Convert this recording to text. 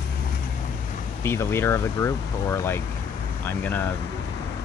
Be the leader of the group, or like I'm gonna.